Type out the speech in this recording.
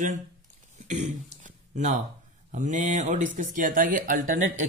Now हमने और discuss किया था कि अल्टरनेट।